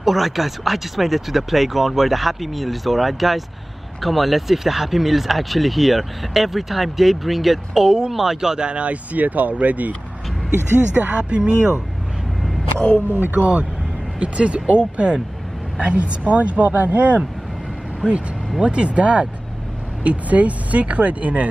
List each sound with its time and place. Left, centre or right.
0.0 s speech: centre
8.6 s speech: right
11.0 s speech: right
12.7 s speech: left
13.1 s speech: right
14.2 s speech: right
18.6 s speech: right